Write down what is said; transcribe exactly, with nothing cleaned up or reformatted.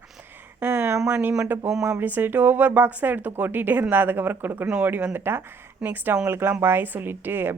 அம்மா நீ மட்டும் போம்மா அப்படின்னு சொல்லிட்டு ஒவ்வொரு பாக்ஸாக எடுத்து கொட்டிகிட்டே இருந்தா. அதுக்கப்புறம் கொடுக்கணும்னு ஓடி வந்துட்டான். நெக்ஸ்ட் அவங்களுக்கெல்லாம் பாய் சொல்லிவிட்டு.